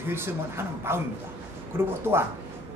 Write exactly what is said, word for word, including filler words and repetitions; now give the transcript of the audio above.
됐으면 하는 마음입니다. 그리고 또한.